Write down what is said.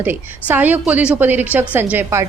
सहाय्यक पोलीस उपनिरीक्षक संजय पाटील.